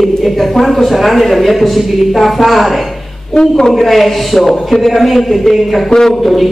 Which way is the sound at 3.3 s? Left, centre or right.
Centre.